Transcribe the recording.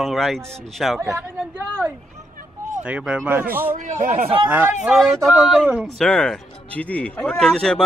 Rides in Xiaoke. Thank you very much. Sir, GD, what can you say about